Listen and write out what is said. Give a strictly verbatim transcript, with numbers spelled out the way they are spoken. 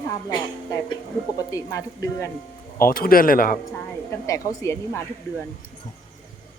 ทำหรอกแต่คือปกติมาทุกเดือน อ๋อทุกเดือนเลยเหรอครับ ใช่ ตั้งแต่เขาเสียนี่มาทุกเดือน